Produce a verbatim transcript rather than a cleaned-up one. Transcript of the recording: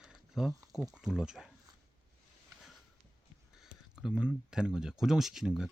그래서 꼭 눌러줘요. 그러면 되는 거죠. 고정시키는 거예요.